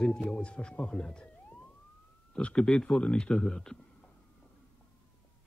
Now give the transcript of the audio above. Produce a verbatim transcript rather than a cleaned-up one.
Sind, die er uns versprochen hat. Das Gebet wurde nicht erhört.